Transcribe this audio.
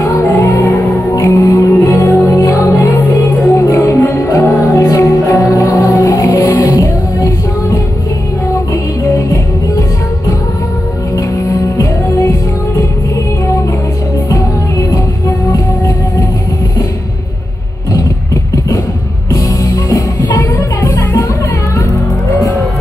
Tay của tất cả các bạn đâu hết rồi ạ?